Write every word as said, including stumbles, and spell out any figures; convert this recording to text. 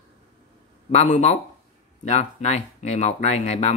ba mươi mốt. Đó, đây, ngày một đây, ngày ba.